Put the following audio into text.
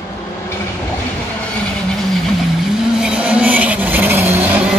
(no speech)